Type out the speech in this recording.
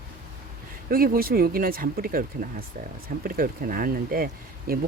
여기 보시면 여기는 잔뿌리가 이렇게 나왔어요. 잔뿌리가 이렇게 나왔는데 이